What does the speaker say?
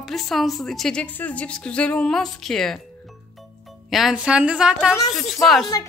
Kaprisansız, içeceksiz cips güzel olmaz ki. Yani sende zaten süt var.